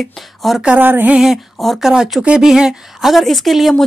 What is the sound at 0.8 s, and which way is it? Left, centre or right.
Music, right.